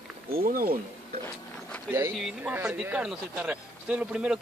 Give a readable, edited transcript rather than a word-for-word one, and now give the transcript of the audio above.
Uno a uno. Pero si vinimos a practicar, no hacer carrera. Usted lo primero.